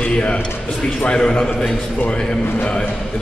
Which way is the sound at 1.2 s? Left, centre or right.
Centre.